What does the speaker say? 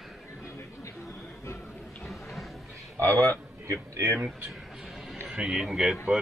Aber gibt eben für jeden Geldbeutel.